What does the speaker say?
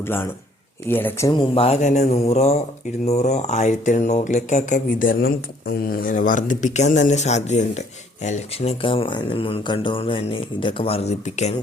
കൂടുതലാണ്. ഈ ഇലക്ഷൻ മുമ്പാകെ തന്നെ 100-ഓ 200-ഓ 1200-ലേക്കൊക്കെ വിതരണം വർദ്ധിപ്പിക്കാൻ തന്നെ സാധ്യതയുണ്ട്. ഇലക്ഷനൊക്കെ മുൻകണ്ടുകൊണ്ട് തന്നെ ഇതൊക്കെ വർദ്ധിപ്പിക്കാനും.